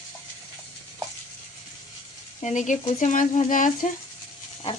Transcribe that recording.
এদিকে কুচে মাছ ভাজা আছে, আর।